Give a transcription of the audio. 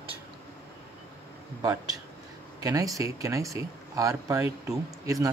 But can I say r by 2 is